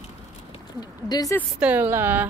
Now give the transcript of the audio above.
This is still